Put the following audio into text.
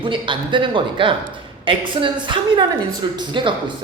미분이 안 되는 거니까 x는 3이라는 인수를 두 개 갖고 있어요.